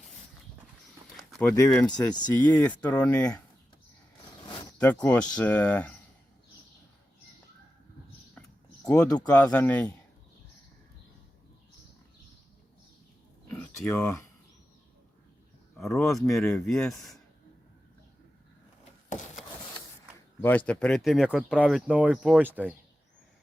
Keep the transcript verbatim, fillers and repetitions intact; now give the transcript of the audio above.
Подивимося з цієї сторони. Також е, код указаний. Тут його розміри, вес. Бачите, перед тим, як відправити новою поштою,